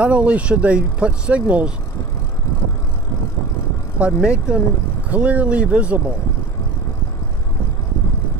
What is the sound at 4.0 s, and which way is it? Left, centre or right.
Speech, centre.